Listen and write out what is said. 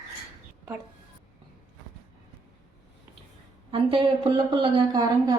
అంతే, పుల్ల పుల్లగా కారం.